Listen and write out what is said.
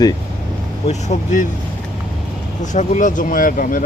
ওই সবজির খোসাগুলো জমায়া ড্রামের।